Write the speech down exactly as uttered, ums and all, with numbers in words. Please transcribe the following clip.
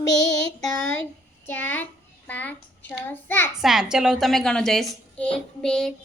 બે, ત્રણ, ચાર, પાંચ, છ, સાત. સાત. ચલો, તમે ગણો જયેશ. એક, બે.